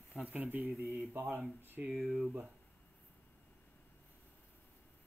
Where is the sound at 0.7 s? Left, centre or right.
Right.